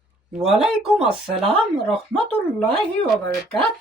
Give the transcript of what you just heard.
ওয়ালাইকুম আসসালাম রহমতুল্লাহি ওয়া বারাকাতুহু।